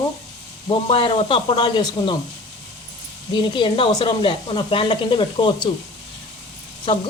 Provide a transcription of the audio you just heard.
బొంబాయి రవ్వతో అప్పడాలు చేసుకుందాం. దీనికి ఎండ అవసరం లే, మన ఫ్యాన్ల కింద పెట్టుకోవచ్చు.